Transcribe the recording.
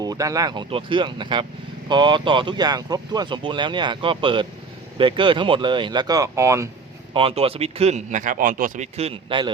ด้านล่างของตัวเครื่องนะครับ พอต่อทุกอย่างครบถ้วนสมบูรณ์แล้วเนี่ยก็เปิดเบรกเกอร์ทั้งหมดเลย แล้วก็ on ตัวสวิตช์ขึ้นนะครับ on ตัวสวิตช์ขึ้นได้เลย